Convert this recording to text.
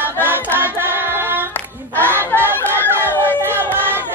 Abba Father, Abba Father,